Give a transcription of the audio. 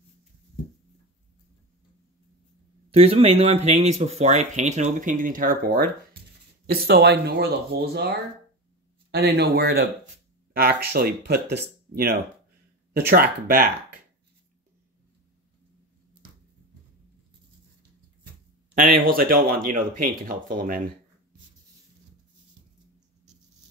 The reason mainly why I'm painting these before I paint, and I will be painting the entire board, is so I know where the holes are, and I know where to actually put this, you know, the track back. And any holes I don't want, you know, the paint can help fill them in.